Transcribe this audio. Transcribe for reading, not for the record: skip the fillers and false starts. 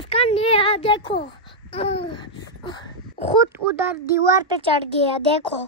इसका नया देखो, खुद उधर दीवार पे चढ़ गया, देखो।